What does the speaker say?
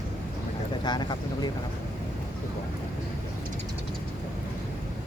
ช้าๆนะครับไม่ต้องรีบนะครับ